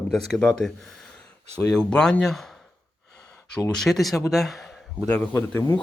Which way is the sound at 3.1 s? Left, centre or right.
Centre.